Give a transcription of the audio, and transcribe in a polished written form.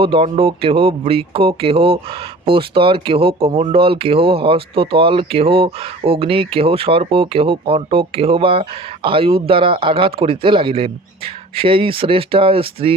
দণ্ড, কেহ বৃক্ষ, কেহ প্রস্তর, কেহ কমণ্ডল, কেহ হস্ততল, কেহ অগ্নি, কেহ সর্প, কেহ কণ্টক, কেহ বা আয়ুধ দ্বারা আঘাত করিতে লাগিলেন। সেই শ্রেষ্ঠা স্ত্রী।